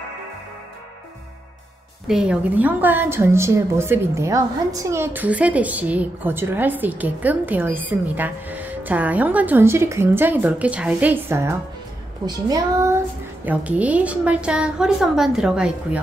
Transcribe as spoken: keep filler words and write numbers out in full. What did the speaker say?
네, 여기는 현관 전실 모습인데요. 한 층에 두 세대씩 거주를 할 수 있게끔 되어 있습니다. 자, 현관 전실이 굉장히 넓게 잘 돼 있어요. 보시면 여기 신발장 허리선반 들어가 있고요.